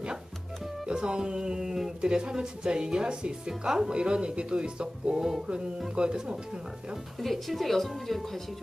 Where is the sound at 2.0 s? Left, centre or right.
Right.